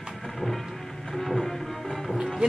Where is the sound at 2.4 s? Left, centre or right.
Right.